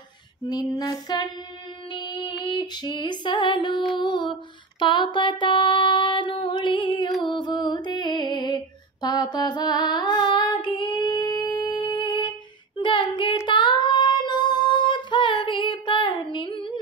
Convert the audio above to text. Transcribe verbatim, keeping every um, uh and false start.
ನಿನ್ನ ಕಣ್ಣೀಕ್ಷಿಸಲು ಪಾಪ ತಾನುಳಿಯುವುದೇ ಪಾಪವಾಗಿ. ಗಂಗೆ ತಾನೋದ್ಭವಿಪ ನಿನ್ನ.